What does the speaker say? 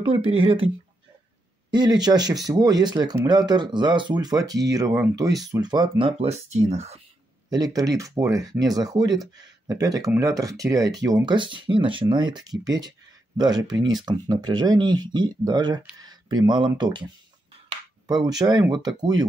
Перегретый. Или чаще всего, если аккумулятор засульфатирован, то есть сульфат на пластинах. Электролит в поры не заходит, опять аккумулятор теряет емкость и начинает кипеть даже при низком напряжении и даже при малом токе. Получаем вот такую